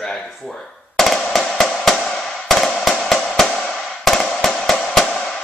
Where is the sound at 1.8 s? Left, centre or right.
Centre.